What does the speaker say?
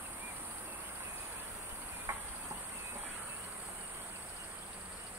(no speech)